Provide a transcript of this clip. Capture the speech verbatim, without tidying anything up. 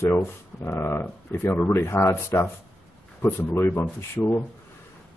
Yourself. Uh, if you want a really hard stuff, put some lube on for sure.